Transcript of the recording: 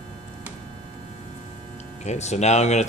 Okay, so now I'm going to